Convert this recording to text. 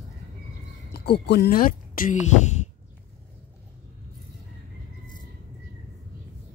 Coconut tree.